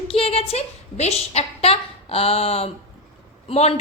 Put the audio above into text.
শুকিয়ে গেছে, বেশ একটা মন।